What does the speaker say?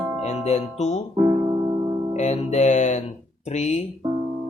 And then 2, and then 3.